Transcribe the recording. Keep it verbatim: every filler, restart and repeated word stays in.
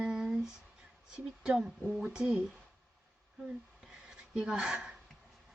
십이 점 오지? 그러면 얘가.